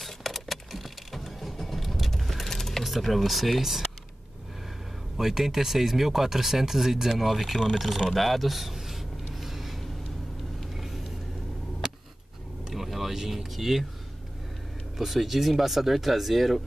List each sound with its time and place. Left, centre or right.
0.0 s vehicle: centre
2.8 s speech: centre
5.1 s speech: centre
8.1 s a sound: centre
10.7 s vehicle: centre
11.8 s a sound: right
12.6 s vehicle: centre
13.2 s a sound: centre
15.0 s speech: centre